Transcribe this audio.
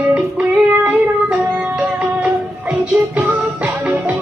Quý lấy đâu ra, anh chỉ có.